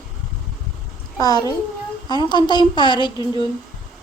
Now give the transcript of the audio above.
Pare? Anong kanta yung pare, Junjun?